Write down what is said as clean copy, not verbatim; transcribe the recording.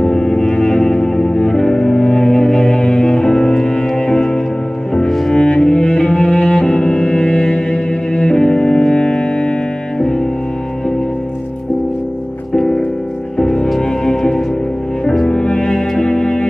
(no speech)